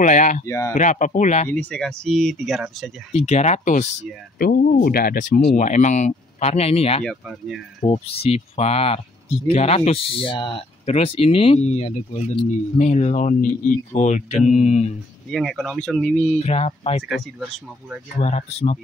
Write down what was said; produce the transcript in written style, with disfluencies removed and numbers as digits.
Pula ya. Ya. Berapa pula? Ini saya kasih 300 aja. 300. Iya. Tuh udah ada semua. Emang parnya ini ya? Iya, parnya. Popsi par 300. Ini, ya. Terus ini ada golden nih. Meloni golden. Ini yang ekonomis Bang Mimi. Berapa itu? Saya kasih 250 aja. 250.